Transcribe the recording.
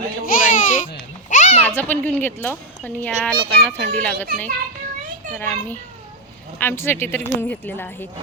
पोरांचे, माझं पण घेऊन घेतलं, पण या लोकांना थंडी लागत नाही, तर आम्ही आमच्यासाठी तर घेऊन घेतलेलं आहे.